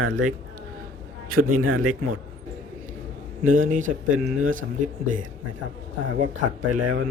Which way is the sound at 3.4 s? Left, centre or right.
Right.